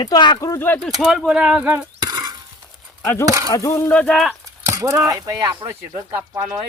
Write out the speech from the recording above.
એ તો આકરું જ હોય, તું સોલ બોલ્યા વગર. હજુ હજુ ઊંડો જા બોરા. ભાઈ, આપણો શેઢો જ કાપવાનો હોય.